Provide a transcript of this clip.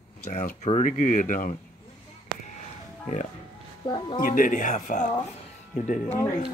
Sounds pretty good, don't it? Yeah. Your daddy high five. Your daddy.